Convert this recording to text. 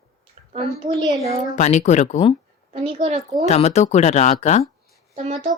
పంఫూలియలో పని కొరకు పని కొరకు తమతో కూడా రాక తమతో.